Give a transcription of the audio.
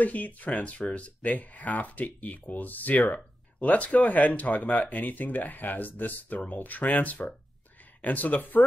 The heat transfers, they have to equal zero. Let's go ahead and talk about anything that has this thermal transfer. And so the first